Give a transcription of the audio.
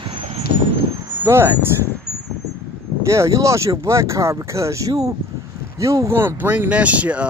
But, yeah, you lost your black card because you gonna bring that shit up.